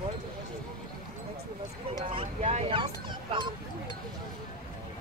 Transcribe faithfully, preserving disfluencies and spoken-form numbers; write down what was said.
Ja, ja.